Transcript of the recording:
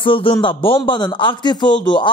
Basıldığında bombanın aktif olduğu.